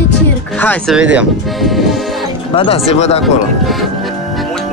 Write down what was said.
Circ. Hai să vedem. Ba da, se văd acolo.